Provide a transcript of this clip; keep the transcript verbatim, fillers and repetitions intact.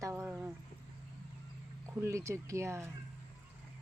વાતાવરણ, ખુલ્લી જગ્યા.